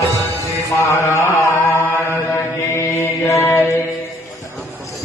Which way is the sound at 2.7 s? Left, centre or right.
Left.